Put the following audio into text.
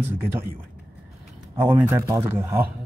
纸给做油的，啊，外面再包这个，好。